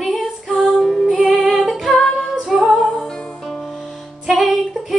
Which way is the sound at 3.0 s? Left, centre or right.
Centre.